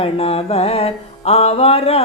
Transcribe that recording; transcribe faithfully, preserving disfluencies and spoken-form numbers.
கணவர் ஆவார.